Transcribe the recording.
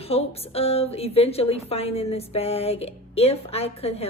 Hopes of eventually finding this bag. If I could have